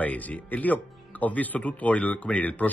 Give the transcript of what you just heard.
Paesi e lì ho visto tutto il, come dire, il